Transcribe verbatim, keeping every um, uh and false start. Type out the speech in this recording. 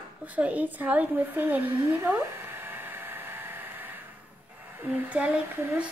Of zoiets, hou ik mijn vinger hierop. En dan tel ik rustig.